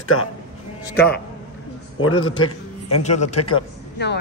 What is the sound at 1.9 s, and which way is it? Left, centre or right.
Speech, left.